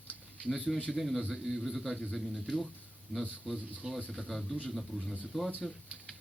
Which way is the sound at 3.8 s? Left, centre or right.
Right.